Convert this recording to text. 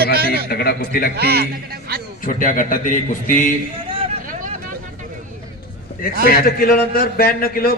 बघा, ती तगडा कुस्ती लागती, छोट्या गटातील कुस्ती. 61 किलो नंतर 92 किलो.